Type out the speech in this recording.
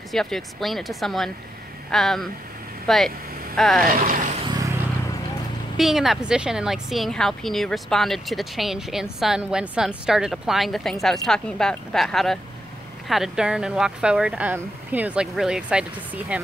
Because you have to explain it to someone. But being in that position and like seeing how Pinou responded to the change in Sun when Sun started applying the things I was talking about how to turn and walk forward, Pinou was like really excited to see him.